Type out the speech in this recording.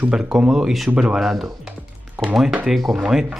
Súper cómodo y súper barato. Como este, como este.